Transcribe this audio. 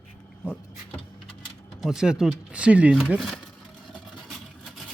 Оце тут циліндр.